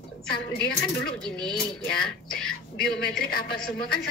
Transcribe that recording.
Dia kan dulu gini ya, biometrik apa semua kan.